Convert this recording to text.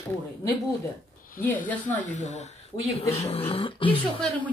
Кури. Не буде. Ні, я знаю його. У їх дешевше. І все, хай.